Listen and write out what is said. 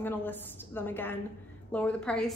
I'm gonna list them again, lower the price.